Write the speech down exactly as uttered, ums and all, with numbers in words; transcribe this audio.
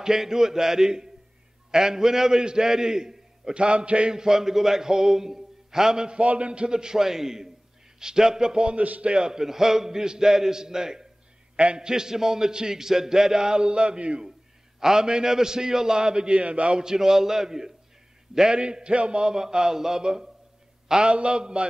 Can't do it, Daddy. And whenever his daddy, time came for him to go back home, Hyman followed him to the train, stepped up on the step and hugged his daddy's neck and kissed him on the cheek, said, Daddy, I love you. I may never see you alive again, but I want you to know I love you. Daddy, tell Mama I love her. I love my